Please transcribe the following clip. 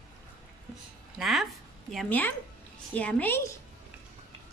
Naf? Yum yum? Yummy?